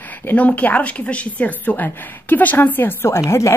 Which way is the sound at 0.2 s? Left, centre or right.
Left.